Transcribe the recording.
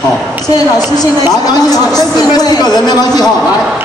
好，所以老师现在来，没关系哈，先准备4个人没关系哈，来。